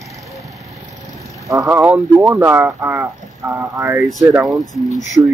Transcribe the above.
On the one I said I want to show you.